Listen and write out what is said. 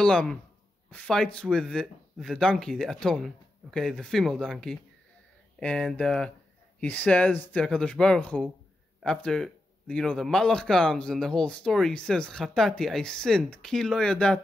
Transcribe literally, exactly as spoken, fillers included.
Bilam fights with the, the donkey, the Aton, okay, the female donkey, and uh, he says to HaKadosh Baruch Hu, after, you know, the Malach comes and the whole story, he says, Chatati, I sinned, ki lo yadati.